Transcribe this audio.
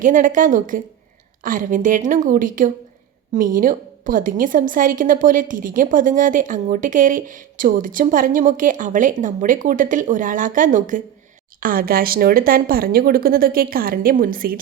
നടക്കാൻ നോക്ക്. അരവിന്ദേട്ടനും കൂടിക്കോ. മീനു പതുങ്ങി സംസാരിക്കുന്ന പോലെ തിരികെ പതുങ്ങാതെ അങ്ങോട്ട് കയറി ചോദിച്ചും പറഞ്ഞുമൊക്കെ അവളെ നമ്മുടെ കൂട്ടത്തിൽ ഒരാളാക്കാൻ നോക്ക്. ആകാശിനോട് താൻ പറഞ്ഞു കൊടുക്കുന്നതൊക്കെ കാറിന്റെ മുൻസീറ്റിൽ.